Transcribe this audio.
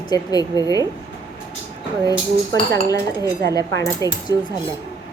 वेगवेगळे. गूळ पण चांगला हे झालं आहे, पाण्यात एकजीव झाला आहे.